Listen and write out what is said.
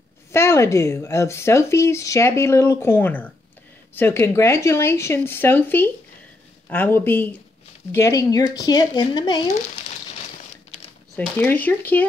Faladu of Sophie's Shabby Little Corner. So congratulations, Sophie. I will be getting your kit in the mail. So here's your kit.